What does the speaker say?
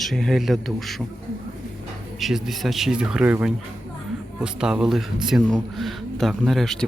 Гель для душу. 66 гривень поставили ціну. Так, нарешті.